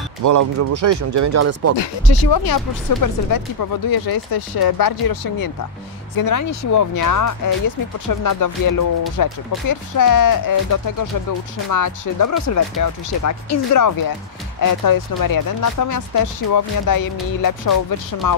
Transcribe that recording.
Wolałbym, żeby był 69, ale spoko. Czy siłownia oprócz super sylwetki powoduje, że jesteś bardziej rozciągnięta? Generalnie siłownia jest mi potrzebna do wielu rzeczy. Po pierwsze do tego, żeby utrzymać dobrą sylwetkę, oczywiście tak, i zdrowie. To jest numer jeden. Natomiast też siłownia daje mi lepszą wytrzymałość.